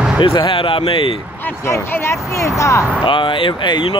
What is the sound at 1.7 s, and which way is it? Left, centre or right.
Speech, left.